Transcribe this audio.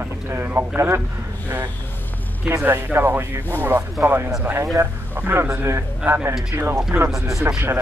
Itt maguk előtt. Képzeljék el, ahogy gurul a talajon ez a henger, a különböző átmenő csillagok különböző szögselek.